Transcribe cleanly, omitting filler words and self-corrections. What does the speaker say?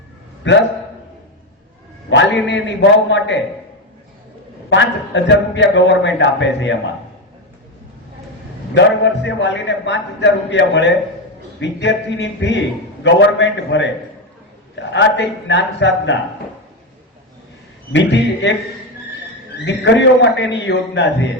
Plus વાલીને નિભાવ માટે 5,000 રૂપિયા government આપે છે. એમાં દર વર્ષે વાલીને 5,000 રૂપિયા મળે, વિદ્યાર્થીની ફી ગવર્મેન્ટ ભરે. આ થઈ જ્ઞાન સાધના. બીજી એક દીકરીઓ માટેની યોજના છે.